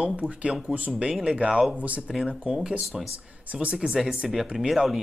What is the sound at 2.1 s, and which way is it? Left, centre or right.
Speech, centre.